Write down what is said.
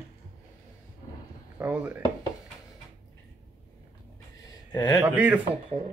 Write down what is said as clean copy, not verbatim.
If I was a beautiful pawn.